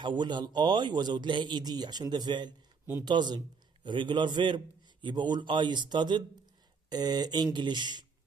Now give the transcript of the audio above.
احولها ل I وازود لها ed عشان ده فعل منتظم، regular verb. يبقى أقول I studied English.